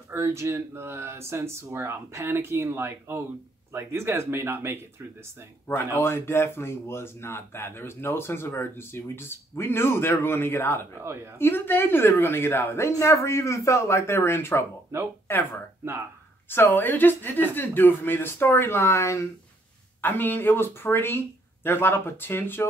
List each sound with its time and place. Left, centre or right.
0.1 s speech: right
5.9 s a woman's voice: left
20.0 s speech: left